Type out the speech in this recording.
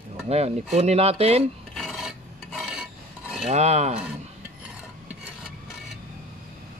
Ngayon, ipunin natin. Yan.